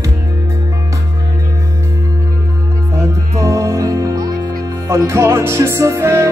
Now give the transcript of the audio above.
And the boy, unconscious of